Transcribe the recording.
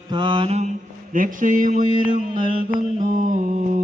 സ്ഥാനം രക്ഷയും ഉയരും നൽകുന്നു.